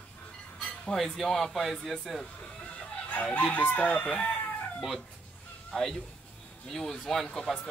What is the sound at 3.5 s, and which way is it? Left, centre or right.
Chicken, left.